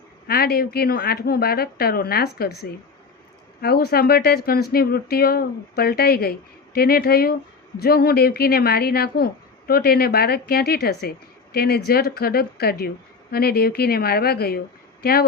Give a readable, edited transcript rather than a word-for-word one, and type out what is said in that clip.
આ દેવકીનું આઠમું બાળક તારો નાશ કરશે. આવું સાંભળતા જ કંસની વૃત્તિઓ પલટાઈ ગઈ. તેને થયું, જો હું દેવકીને મારી નાખું તો તેને બાળક ક્યાંથી થશે? તેણે ઝટ ખડગ કાઢ્યું અને દેવકીને મારવા ગયો. ત્યાં